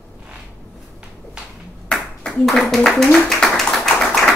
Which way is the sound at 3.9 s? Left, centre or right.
Centre.